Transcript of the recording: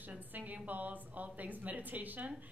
Singing bowls, all things meditation.